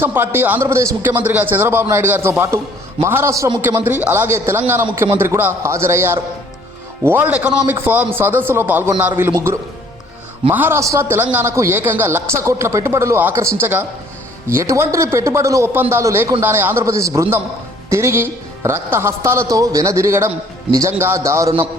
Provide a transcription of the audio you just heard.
Party Andhra Pradesh ముఖ్యమంత్రిగా చంద్రబాబు నాయుడు గారితో పాటు మహారాష్ట్ర ముఖ్యమంత్రి అలాగే తెలంగాణ ముఖ్యమంత్రి కూడా హాజరయ్యారు. World economic forum సదస్సులో పాల్గొన్నారు వీళ్ళు ముగ్గురు. మహారాష్ట్ర, తెలంగాణకు ఏకంగా 1,00,000 కోట్ల పెట్టుబడులు ఆకర్షించగా ఎటువంటి పెట్టుబడులు ఒప్పందాలు లేకుండానే ఆంధ్రప్రదేశ్ బృందం తిరిగి రక్తహస్తాలతో వెనదిరగడం నిజంగా దారుణం.